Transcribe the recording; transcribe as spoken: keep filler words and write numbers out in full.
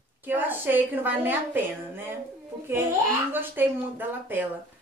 Que eu achei que não vale nem a pena, né? Porque eu não gostei muito da lapela.